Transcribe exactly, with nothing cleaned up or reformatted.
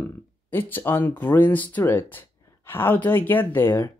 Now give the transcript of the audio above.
It's on Green Street. How do I get there?